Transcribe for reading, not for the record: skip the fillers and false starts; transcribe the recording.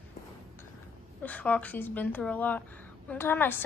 This Foxy's been through a lot. One time I